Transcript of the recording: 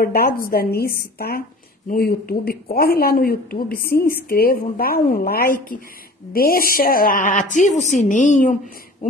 Bordados da Nice, tá? No YouTube, corre lá no YouTube, se inscrevam, dá um like, deixa, ativa o sininho.